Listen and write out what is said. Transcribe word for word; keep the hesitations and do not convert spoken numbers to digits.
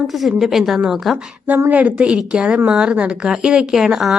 Symptom എന്താണെന്ന് നോക്കാം. നമ്മുടെ അടുത്ത് ഇരിക്കാതെ മാറി നടക്കുക. ഇതൊക്കെയാണ്.